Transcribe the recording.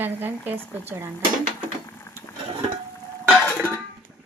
అందుకని తీసుకొచ్చాడంట.